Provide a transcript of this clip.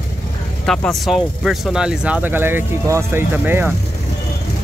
Tapa-sol personalizado, a galera que gosta aí também, ó.